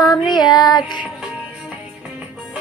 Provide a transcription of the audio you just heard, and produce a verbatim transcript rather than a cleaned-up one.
Insomniac.